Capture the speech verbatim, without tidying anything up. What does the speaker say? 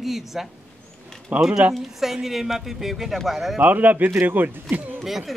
Ngidza. Makutoda Sainire mapepa ekuenda kuHarare. Makutoda birth record. Birth.